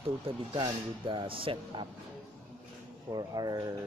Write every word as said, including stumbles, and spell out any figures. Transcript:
Totally done with the setup for our.